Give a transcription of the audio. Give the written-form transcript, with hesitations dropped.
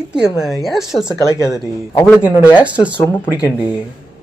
பைத்தியமே, ஹேர் ஸ்டைல்ஸை கலைக்காதடி. அவளுக்கு என்னோட ஹேர் ஸ்டைல்ஸ் ரொம்ப பிடிக்கும்டி.